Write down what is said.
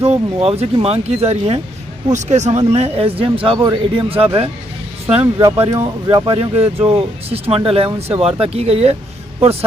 जो मुआवजे की मांग की जा रही है उसके संबंध में एसडीएम साहब और एडीएम साहब है, स्वयं व्यापारियों के जो शिष्टमंडल है उनसे वार्ता की गई है और।